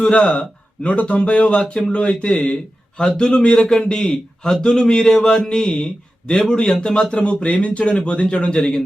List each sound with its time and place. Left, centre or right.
0.0 s a man's voice: left